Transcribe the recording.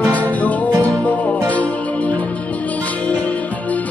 No more.